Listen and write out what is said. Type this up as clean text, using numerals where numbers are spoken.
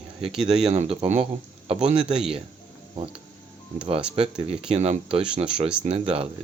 Який дає нам допомогу або не дає. От два аспекти, в які нам точно щось не дали.